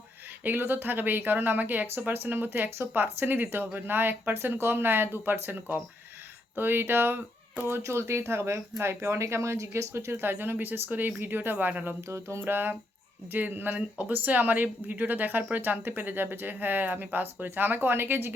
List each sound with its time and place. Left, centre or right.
0.4 s a woman's voice: right
7.8 s speech: right
10.1 s a woman's voice: right
12.0 s speech: right
12.5 s a woman's voice: right